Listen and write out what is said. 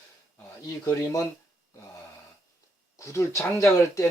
이 그림은 구들 장작을.